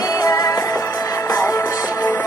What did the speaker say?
I wish you.